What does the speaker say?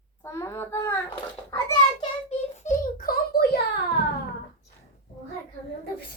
Tamam o zaman. Hadi herkes binsin komboya. Oha, kamyonda bir şey.